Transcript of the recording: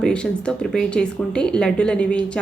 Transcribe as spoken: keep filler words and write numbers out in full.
పేషెన్స్తో prepare చేసుకుంటే లడ్డూలు అనేవి.